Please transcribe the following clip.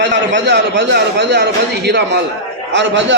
6 10 6 10 6 10 6 10 Heera mall 6 10.